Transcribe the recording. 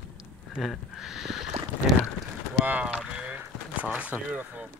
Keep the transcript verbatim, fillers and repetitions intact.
Yeah. Wow, dude. That's awesome. Beautiful.